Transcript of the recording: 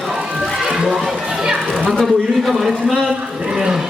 뭐 아까 뭐 이러니까 말했지만 네.